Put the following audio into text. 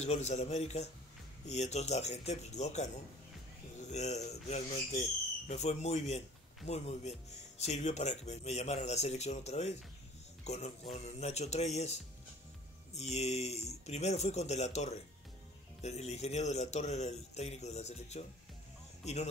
Goles al América y entonces la gente, pues loca, ¿no? Realmente me fue muy bien, muy, muy bien. Sirvió para que me llamaran a la selección otra vez con Nacho Trelles. Y primero fui con De la Torre. El ingeniero De la Torre era el técnico de la selección y no nos